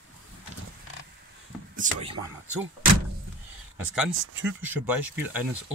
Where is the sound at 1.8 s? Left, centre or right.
Centre.